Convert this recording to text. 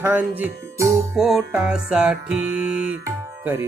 हांजी तू पोटासाठी. करी.